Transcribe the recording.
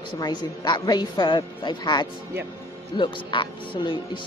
Looks amazing. That refurb they've had looks absolutely